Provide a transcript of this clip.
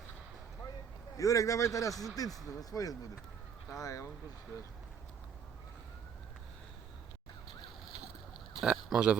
Jurek, dawaj teraz ty swoje zbuduj. Tak, ja mam dużo. Może.